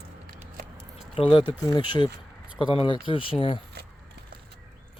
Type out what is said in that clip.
Rolety tylnych szyb składane elektrycznie.